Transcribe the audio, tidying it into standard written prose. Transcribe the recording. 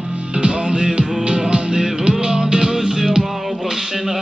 Rendez-vous, rendez-vous, rendez-vous sûrement au prochain.